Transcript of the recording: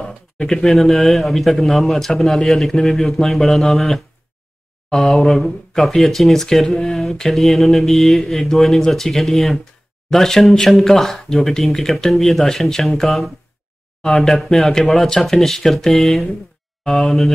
Cricket में इन्होंने अभी तक नाम अच्छा बना लिया, लिखने में भी उतना ही बड़ा नाम है और काफ़ी अच्छी इनिंग्स खेली है इन्होंने भी, एक दो इनिंग्स अच्छी खेली हैं। दाशन शंका जो कि टीम के कैप्टन भी है, दाशन शंका डेप्थ में आके बड़ा अच्छा फिनिश करते हैं। उन्होंने।